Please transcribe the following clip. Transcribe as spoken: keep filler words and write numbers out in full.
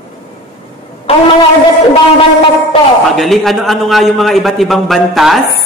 Ang mga iba't ibang bantas po. Magaling. Ano-ano nga yung mga iba't ibang bantas?